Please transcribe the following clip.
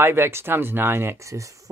5x times 9x is